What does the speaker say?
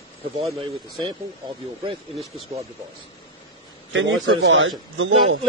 Provide me with a sample of your breath in this prescribed device. Can you provide the law?